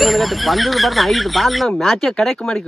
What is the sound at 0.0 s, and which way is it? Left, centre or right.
Speech, centre.